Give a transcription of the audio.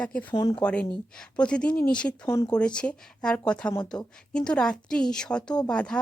তাকে ফোন করেনি। প্রতিদিনই নিশীথ ফোন করেছে তার কথা মতো, কিন্তু রাত্রি শত বাধা।